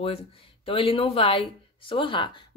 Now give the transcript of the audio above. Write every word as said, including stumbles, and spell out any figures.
Então, ele não vai torrar.